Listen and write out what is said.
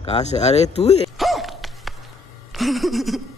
कहाँ से? अरे तू है।